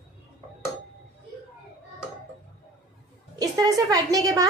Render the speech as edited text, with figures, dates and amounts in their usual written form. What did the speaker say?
इस तरह से फेंटने के बाद।